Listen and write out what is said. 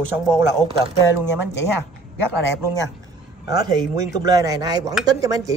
Song bô là ok luôn nha mấy anh chị ha, rất là đẹp luôn nha. Đó thì nguyên cung lê này nay vẫn tính cho mấy anh chị.